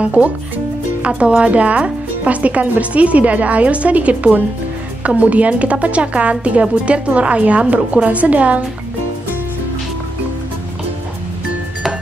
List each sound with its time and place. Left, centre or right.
0.0 s speech: right